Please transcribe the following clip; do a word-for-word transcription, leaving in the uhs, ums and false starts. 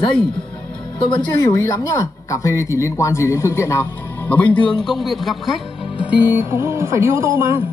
Giây, tôi vẫn chưa hiểu ý lắm nhá. Cà phê thì liên quan gì đến phương tiện nào? Mà bình thường công việc gặp khách thì cũng phải đi ô tô mà.